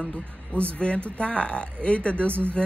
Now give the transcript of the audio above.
Os ventos tá... Eita Deus, os ventos.